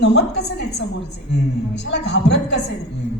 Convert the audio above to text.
नमत कसे नाहीत समोरचे, कशाला घाबरत कसे नाही?